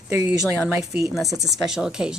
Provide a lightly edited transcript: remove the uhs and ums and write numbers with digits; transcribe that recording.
They're usually on my feet unless it's a special occasion.